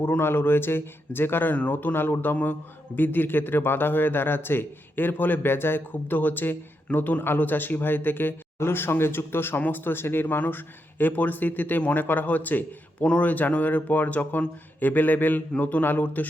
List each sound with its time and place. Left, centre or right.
0.0 s speech: left